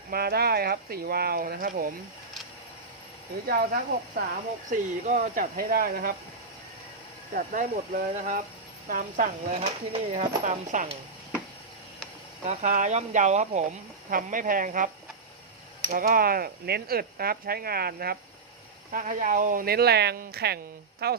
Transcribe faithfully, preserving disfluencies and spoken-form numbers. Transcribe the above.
มาได้ครับสี่วาล์วนะครับผม หรือจะเอาสักหกสามหกสี่ก็จัดให้ได้นะครับ จัดได้หมดเลยนะครับ ตามสั่งเลยครับที่นี่ครับ ตามสั่ง ราคาย่อมเยาครับผมทำไม่แพงครับ แล้วก็เน้นอึดนะครับใช้งานนะครับ ถ้าใครเอาเน้นแรงแข่งเข้า